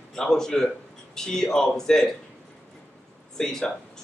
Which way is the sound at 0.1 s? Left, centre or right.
Centre.